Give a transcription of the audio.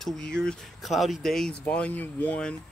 2 years. Cloudy Days Volume 1.